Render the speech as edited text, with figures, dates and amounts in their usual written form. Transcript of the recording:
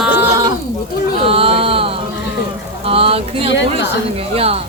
못 돌려요. 아, 그냥 돌릴 수 있는 게. 야.